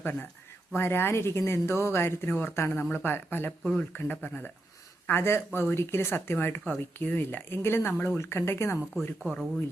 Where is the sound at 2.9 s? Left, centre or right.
Left.